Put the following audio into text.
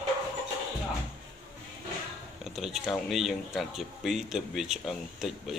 ត្រីឆ្កោកនេះយើងកាត់ជា2ទើបវាឆ្អឹងតិចបើ។